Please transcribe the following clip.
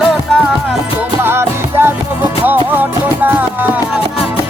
না তোমারই আজব ঘটনা।